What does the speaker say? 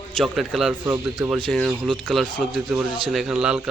Chocolate colour frock দেখতে পাচ্ছেন, এখানে হলুদ কালার ফ্রক দেখতে পাচ্ছেন, এখানে লাল।